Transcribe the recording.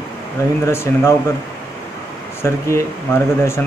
Ravindra शेनगांवकर sir के मार्गदर्शन।